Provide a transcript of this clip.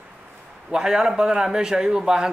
Waxyaalo badanaa meesha iyadu baahan.